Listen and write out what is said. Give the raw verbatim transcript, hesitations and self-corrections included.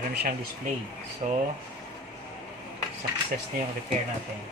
Meron siyang display. So, success na yung repair natin.